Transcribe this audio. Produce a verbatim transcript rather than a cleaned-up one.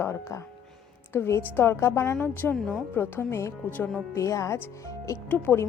তড়কা। তো ভেজ তড়কা বানানোর জন্য প্রথমে কুচনো পেঁয়াজ একটু পরিমাণ।